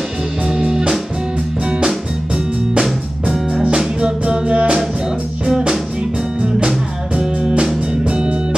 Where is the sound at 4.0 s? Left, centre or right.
Right.